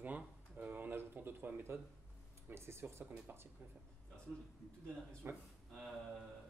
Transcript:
En ajoutant deux trois méthodes. Mais c'est sur ça qu'on est parti. Alors sinon, j'ai une toute dernière question. Ouais.